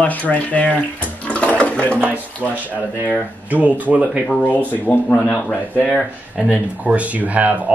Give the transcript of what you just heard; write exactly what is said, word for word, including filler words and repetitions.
Flush right there. Good, nice flush out of there. Dual toilet paper roll, so you won't run out right there. And then of course you have